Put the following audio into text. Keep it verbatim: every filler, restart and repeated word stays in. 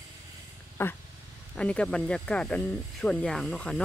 อ่ะ อันนี้ก็บรรยากาศอันสวนยางเนาะค่ะเนาะ